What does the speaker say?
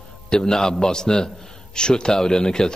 Ibn Abbosni shu ta'vilini.